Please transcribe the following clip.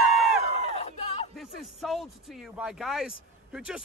This is sold to you by guys who just